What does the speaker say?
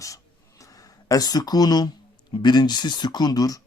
Es-sükunu, birincisi sükundur.